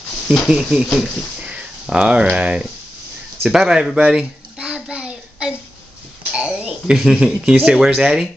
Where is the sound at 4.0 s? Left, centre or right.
Centre.